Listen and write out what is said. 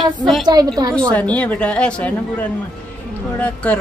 सच्चाई बता रही हूँ। गुस्सा नहीं है बेटा, ऐसा है ना, बुरा नहीं मान। थोड़ा कर।